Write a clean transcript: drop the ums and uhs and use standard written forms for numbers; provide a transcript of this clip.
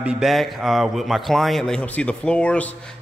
Be back with my client, let him see the floors.